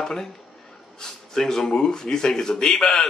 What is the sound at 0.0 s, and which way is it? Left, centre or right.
Speech, centre.